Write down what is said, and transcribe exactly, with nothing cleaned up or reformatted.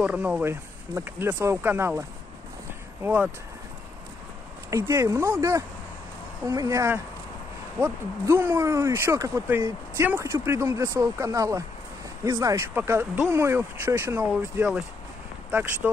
Новые для своего канала. Вот. Идей много у меня. Вот думаю, еще какую-то тему хочу придумать для своего канала. Не знаю, еще пока думаю, что еще нового сделать. Так что...